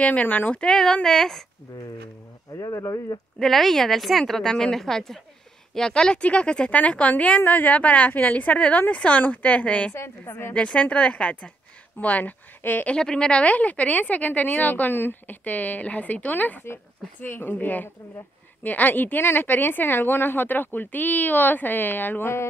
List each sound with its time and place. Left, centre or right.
0.0 s speech: centre
0.6 s a woman's voice: centre
2.6 s speech: left
3.3 s a woman's voice: centre
9.9 s a woman's voice: left
12.9 s speech: centre; by 22.5 s left